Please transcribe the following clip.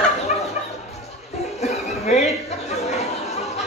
Wait.